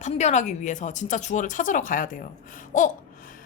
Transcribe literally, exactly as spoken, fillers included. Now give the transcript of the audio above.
판별하기 위해서 진짜 주어를 찾으러 가야 돼요. 어?